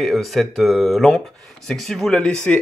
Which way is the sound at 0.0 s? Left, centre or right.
Centre.